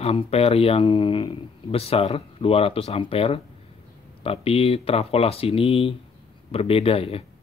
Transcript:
Ampere yang besar, 200 ampere, tapi trafolas ini berbeda ya.